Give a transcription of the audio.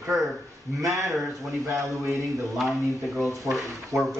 Curve matters when evaluating the line integrals for